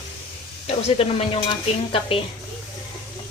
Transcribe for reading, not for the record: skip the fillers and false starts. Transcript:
Tapos ito naman yung aking kape.